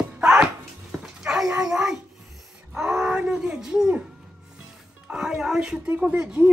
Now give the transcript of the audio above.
Ai! Ai, ai, ai! Ai, meu dedinho! Ai, ai, chutei com o dedinho.